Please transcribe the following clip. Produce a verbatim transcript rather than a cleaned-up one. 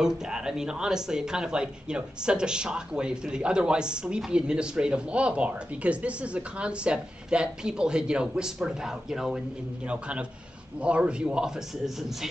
That. I mean, honestly, it kind of like, you know, sent a shockwave through the otherwise sleepy administrative law bar, because this is a concept that people had, you know, whispered about, you know, in, in you know, kind of law review offices and